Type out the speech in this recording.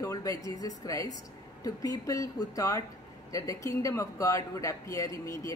Told by Jesus Christ to people who thought that the kingdom of God would appear immediately.